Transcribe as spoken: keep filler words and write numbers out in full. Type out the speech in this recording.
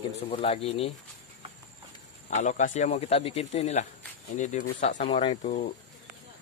Bikin sumur lagi ini. Nah, lokasi yang mau kita bikin itu inilah. Ini dirusak sama orang itu.